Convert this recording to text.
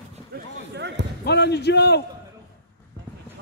Well on you, Joe.